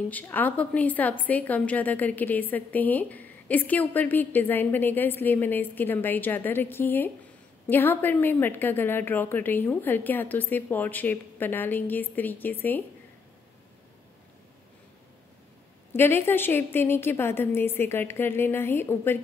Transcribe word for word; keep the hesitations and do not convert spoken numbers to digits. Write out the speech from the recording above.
आप अपने हिसाब से कम ज़्यादा करके ले सकते हैं। इसके ऊपर भी एक डिज़ाइन बनेगा, इसलिए मैंने इसकी लंबाई ज़्यादा रखी है। यहाँ पर मैं मटका गला ड्रॉ कर रही हूँ। हल्के हाथों से पॉट शेप बना लेंगे इस तरीके से। गले का शेप देने के बाद हमने इसे कट कर लेना है। ऊपर।